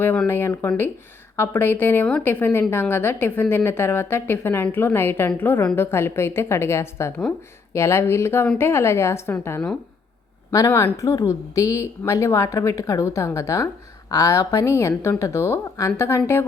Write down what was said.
ఉన్నాయి అనుకోండి, అప్పుడైతేనేమో టిఫిన్ తింటాం కదా, టిఫిన్ తిన్న తర్వాత టిఫిన్ అంట్లు నైట్ అంట్లు రెండు కలిపి అయితే కడిగేస్తాను. ఎలా వీలుగా ఉంటే అలా చేస్తుంటాను. మనం అంట్లు రుద్ది మళ్ళీ వాటర్ పెట్టి కడుగుతాం కదా, ఆ పని ఎంత ఉంటుందో అంతకంటే.